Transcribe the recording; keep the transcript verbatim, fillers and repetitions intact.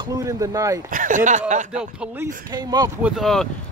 Concluding the night, and uh, the police came up with uh,